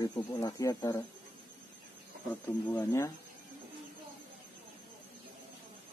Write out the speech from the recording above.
Pupuk lagi agar pertumbuhannya.